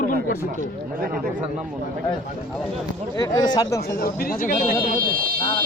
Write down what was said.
করছে তো।